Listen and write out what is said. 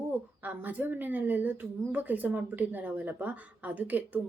ಆ ಮದುವೆ ಮನೆಯಲ್ಲೆಲ್ಲ ತುಂಬ ಕೆಲಸ ಮಾಡಿಬಿಟ್ಟಿದ್ನಲ್ಲ ವಲ್ಲಭ, ಅದಕ್ಕೆ ತುಂಬ.